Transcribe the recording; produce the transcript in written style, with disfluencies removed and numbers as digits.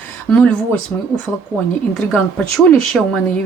08 у флаконі Інтригант Пачулі. Ще у мене є.